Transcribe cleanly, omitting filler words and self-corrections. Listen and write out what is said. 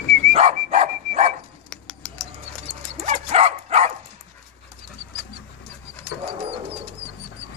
(no speech)